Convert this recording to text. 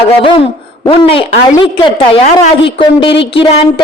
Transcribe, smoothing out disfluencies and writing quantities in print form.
உன்னை அழிக்க தயாராகிக் கொண்டிருக்கிறான்.